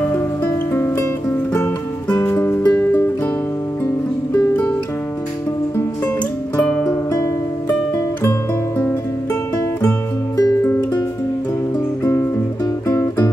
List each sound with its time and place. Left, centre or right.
0.7 s music: left
2.0 s music: left
2.3 s music: left
2.7 s music: left
6.5 s music: centre
8.2 s music: left
10.6 s music: left
12.0 s music: left